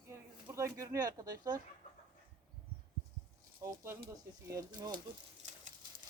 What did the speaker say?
Buradan görünüyor arkadaşlar. Tavukların da sesi geldi. Ne oldu?